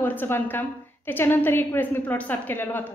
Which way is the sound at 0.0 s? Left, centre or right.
Left.